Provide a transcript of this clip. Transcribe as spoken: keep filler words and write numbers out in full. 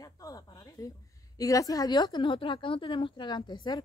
Toda para adentro. Sí. Y gracias a Dios que nosotros acá no tenemos tragantes cerca.